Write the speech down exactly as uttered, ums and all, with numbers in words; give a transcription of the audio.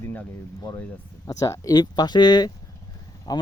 দিন আগে বড় হয়ে যাচ্ছে। আচ্ছা, এই পাশে।